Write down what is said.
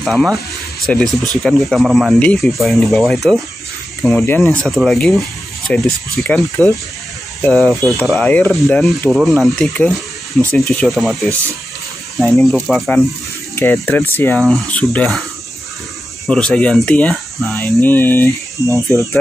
Pertama saya distribusikan ke kamar mandi, pipa yang di bawah itu. Kemudian yang satu lagi saya distribusikan ke filter air dan turun nanti ke mesin cuci otomatis. Nah, ini merupakan cartridge yang sudah baru saya ganti ya. Nah, ini memfilter.